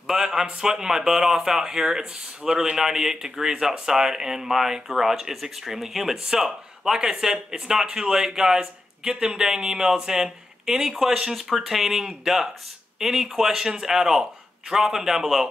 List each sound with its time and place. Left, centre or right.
0.0 s a man's voice: centre